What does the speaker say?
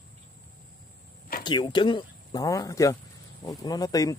Triệu chứng đó chưa? Nó tiêm.